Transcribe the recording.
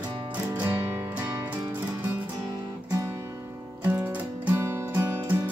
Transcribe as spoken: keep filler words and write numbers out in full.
(no speech)